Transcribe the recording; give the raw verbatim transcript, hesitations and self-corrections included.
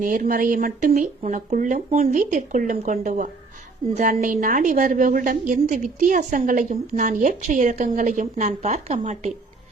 நேர்மறையை மட்டுமே உனக்குள்ளும் உன் வீட்டிற்குள்ளும் கொண்டு வா. தன்னை நாடி வருபவர்களிடம் எந்த வித்தியாசங்களையும் நான் ஏற்ற இறக்கங்களையும் நான் பார்க்க மாட்டேன்.